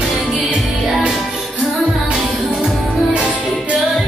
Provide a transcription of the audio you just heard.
얘기야. 흔하디 흔한 이별의.